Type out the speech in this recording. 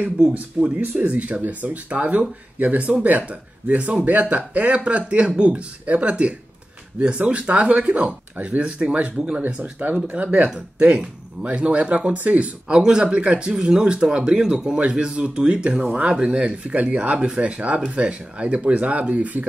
Bugs. Por isso existe a versão estável e a versão beta. Versão beta é para ter bugs, é para ter. Versão estável é que não. Às vezes tem mais bug na versão estável do que na beta. Tem, mas não é para acontecer isso. Alguns aplicativos não estão abrindo, como às vezes o Twitter não abre, né? Ele fica ali, abre, fecha, abre, fecha. Aí depois abre e fica.